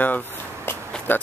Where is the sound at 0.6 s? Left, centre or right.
Left.